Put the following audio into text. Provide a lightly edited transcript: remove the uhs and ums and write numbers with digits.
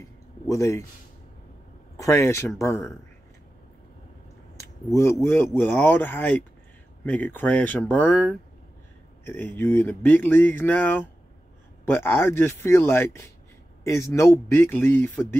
Will they crash and burn? Will all the hype make it crash and burn? And you in the big leagues now? But I just feel like it's no big league for D.